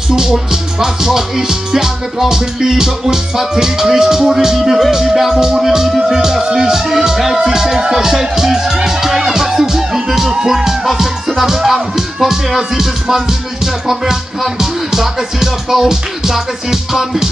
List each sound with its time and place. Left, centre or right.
0.1 s music: centre